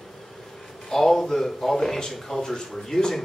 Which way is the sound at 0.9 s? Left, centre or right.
Centre.